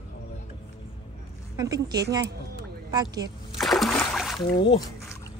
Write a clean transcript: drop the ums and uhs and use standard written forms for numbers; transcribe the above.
มันเป็นเกล็ดไง ปลาเกล็ด โอ้โห